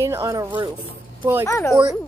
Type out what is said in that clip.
On a roof. Well, like, or